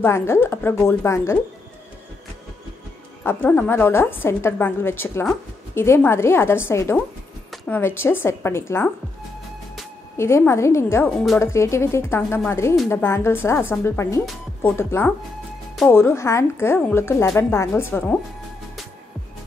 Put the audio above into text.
Bangle, அப்புறம் gold bangle, அப்புறம் நம்மளோட சென்டர் பேங்கிள் வச்சுக்கலாம். இதே மாதிரி அதர் சைடும் நம்ம வச்சு செட் பண்ணிக்கலாம். இதே மாதிரி நீங்கள் உங்களோட க்ரியேட்டிவிட்டிக்கு தகுந்த மாதிரி இந்த பேங்கிள்ஸை அசம்பிள் பண்ணி போட்டுக்கலாம். இப்போ ஒரு ஹேண்ட்க்கு உங்களுக்கு 11 பேங்கிள்ஸ் வரும்.